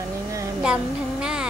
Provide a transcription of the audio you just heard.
ดำทั้งหน้า